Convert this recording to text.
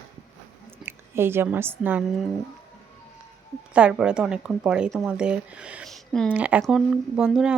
এই যে আমার স্নান, তারপরে তো অনেকক্ষণ পরেই তোমাদের এখন বন্ধুরা।